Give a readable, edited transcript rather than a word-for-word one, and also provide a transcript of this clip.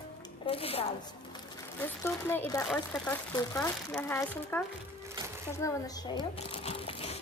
Розібралися. Наступне іде ось така штука, м'ягесенька, можливо, на шию.